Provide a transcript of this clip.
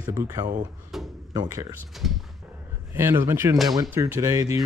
The boot cowl, no one cares. And as I mentioned, I went through today.